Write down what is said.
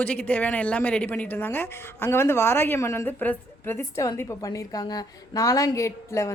பூஜைக்கு தேவையான எல்லாமே ரெடி பண்ணிட்டு இருந்தாங்க. அங்கே வந்து வாராகி அம்மன் வந்து பிரதிஷ்டை வந்து இப்போ பண்ணியிருக்காங்க. நாலாம் கேட்டில்.